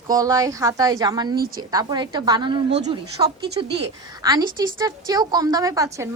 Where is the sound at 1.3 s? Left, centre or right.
Right.